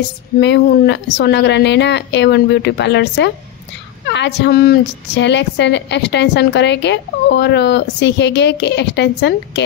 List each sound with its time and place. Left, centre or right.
0.4 s a woman's voice: left